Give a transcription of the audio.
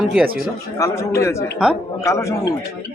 কি আছে এগুলো? কালো সবুজ আছে। হ্যাঁ, কালো সবুজ।